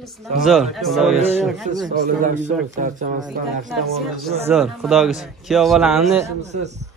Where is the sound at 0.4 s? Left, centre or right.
Centre.